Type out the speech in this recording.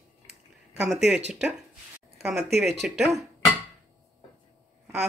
കമത്തി വെച്ചിട്ട് ആ.